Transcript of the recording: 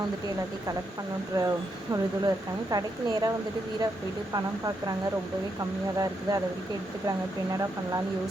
வந்துட்டு எல்லாத்தையும் கலெக்ட் பண்ணுன்ற ஒரு இதில் இருக்காங்க. கடைக்கு நேராக வந்துட்டு வீரா போயிட்டு பணம் பார்க்குறாங்க. ரொம்பவே கம்மியாக தான் இருக்குது. அதை வரைக்கும் எடுத்துக்கிறாங்க. இப்போ என்னடா பண்ணலான்னு.